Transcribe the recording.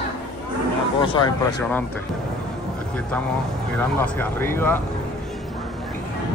Una cosa impresionante. Aquí estamos mirando hacia arriba.